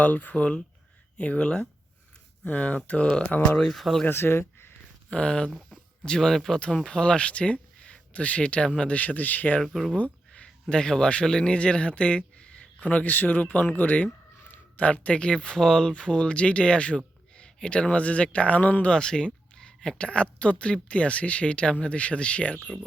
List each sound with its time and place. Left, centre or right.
0.0 s speech: left
3.7 s speech: centre
4.1 s speech: left
5.1 s speech: left
6.6 s speech: centre; by 9.6 s left
9.9 s speech: left
18.9 s speech: centre